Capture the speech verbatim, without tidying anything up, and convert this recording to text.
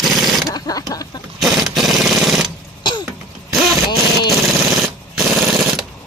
นี่